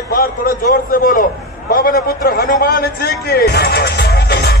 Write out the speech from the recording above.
बार थोड़ा जोर से बोलो, पवन पुत्र हनुमान जी की।